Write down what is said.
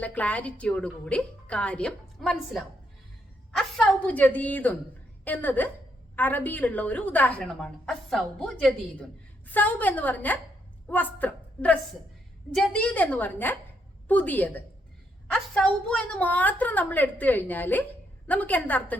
ക്ലാരിറ്റിയോടുകൂടി കാര്യം മനസ്സിലാവും. അസ്സൗബു ജദീദുൻ എന്നത് അറബിയിലുള്ള ഒരു ഉദാഹരണമാണ്. അസ്സൗബു ജദീദുൻ. സൗബ് എന്ന് പറഞ്ഞാൽ വസ്ത്രം, ഡ്രസ്സ്. ജദീദ് എന്ന് പറഞ്ഞാൽ പുതിയത്. ആ സൗബു എന്ന് മാത്രം നമ്മൾ എടുത്തു കഴിഞ്ഞാൽ നമുക്ക് എന്തർത്ഥം?